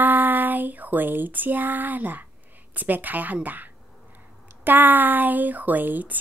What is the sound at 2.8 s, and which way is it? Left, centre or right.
Speech, right.